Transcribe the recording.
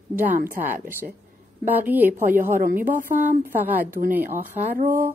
جمع‌تر بشه. بقیه پایه ها رو میبافم، فقط دونه آخر رو.